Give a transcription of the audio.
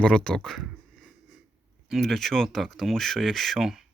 Вороток. Для чого так? Тому що якщо